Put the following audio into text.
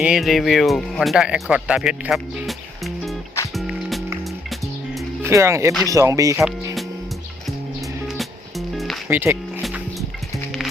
นี้รีวิว Honda Accord ตาเพชรครับ เครื่อง F22B ครับ VTEC.